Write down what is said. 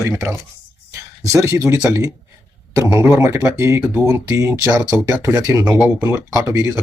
मित्रांनो, जर ही जोडी चालली तर मंगळवार मार्केटला 1, 2, 3, 4, चौथ्या आठवड्यात हे नववा ओपनवर 8 बेरीज.